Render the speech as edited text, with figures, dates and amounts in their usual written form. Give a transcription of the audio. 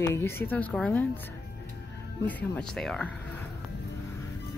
You see those garlands? Let me see how much they are.